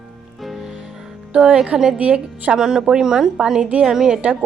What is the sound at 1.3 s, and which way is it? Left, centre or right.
Speech, right.